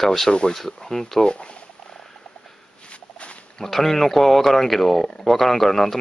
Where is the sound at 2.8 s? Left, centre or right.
Left.